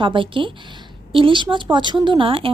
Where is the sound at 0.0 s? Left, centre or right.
Centre.